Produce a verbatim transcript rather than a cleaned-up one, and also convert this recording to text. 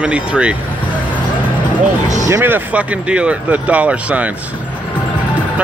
Seventy-three. Holy Give me the fucking dealer, the dollar signs.